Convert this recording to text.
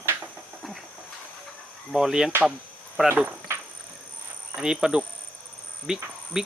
บ่อเลี้ยงปลาดุก อันนี้ปลาดุก บิ๊กบิ๊ก